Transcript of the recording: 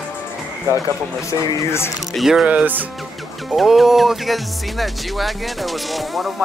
Got a couple Mercedes, Urus. Oh, if you guys have seen that G-Wagon, it was one of my